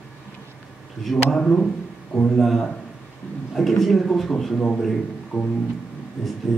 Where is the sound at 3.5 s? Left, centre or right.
Centre.